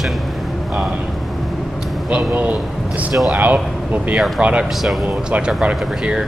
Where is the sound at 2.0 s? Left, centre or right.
Centre.